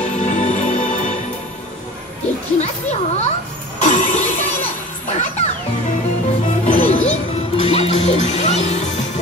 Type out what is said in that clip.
いきますよ。ハッピータイムスタート。右、左。